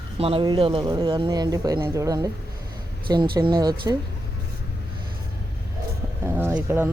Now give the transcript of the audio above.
మన వీడియోలో కూడా ఇవన్నీ ఎండిపోయినాయి చూడండి, చిన్న చిన్నవి వచ్చి ఇక్కడ.